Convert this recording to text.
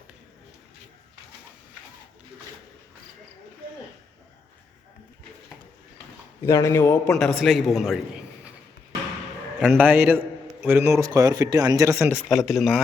ഇതാണ് ഇനി ഓപ്പൺ ടെറസിലേക്ക് പോകുന്ന വഴി. 2100 square feet 5.5 saint സ്ഥലത്തിൽ.